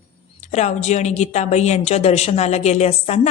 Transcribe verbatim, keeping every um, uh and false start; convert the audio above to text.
रावजी आणि गीताबाई यांच्या दर्शनाला गेले असताना.